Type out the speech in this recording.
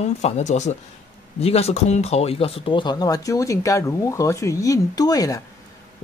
反的走势，一个是空头，一个是多头，那么究竟该如何去应对呢？